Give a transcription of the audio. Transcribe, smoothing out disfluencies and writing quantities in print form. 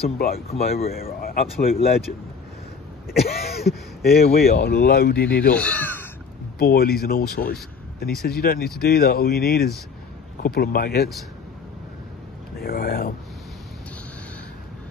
Some bloke come over here, right? Absolute legend. Here we are loading it up, boilies and all sorts. And he says, you don't need to do that. All you need is a couple of maggots. And here I am.